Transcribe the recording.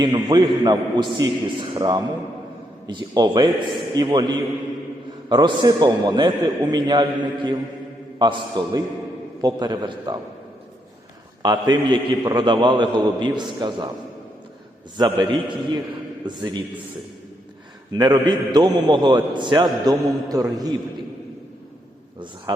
Він вигнав усіх із храму, й овець, і волів, розсипав монети у міняльників, а столи поперевертав. А тим, які продавали голубів, сказав: «Заберіть їх звідси. Не робіть дому мого Отця домом торгівлі».